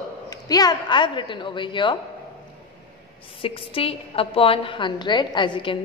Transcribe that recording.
I have written over here 60 upon 100, as you can